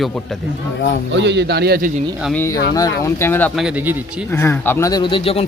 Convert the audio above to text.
ওপরটাতে ওই যে দাঁড়িয়ে আছে যিনি, আমি ওনার অন ক্যামেরা আপনাকে দেখিয়ে দিচ্ছি। আপনাদের ওদের যখন।